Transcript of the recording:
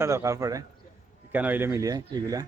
দরকার পড়ে, কেন হইলে মিলিয়ে এগুলা।